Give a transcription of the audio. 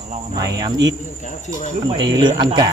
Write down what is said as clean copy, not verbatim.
Mày ăn ít, ăn cái lựa ăn cả.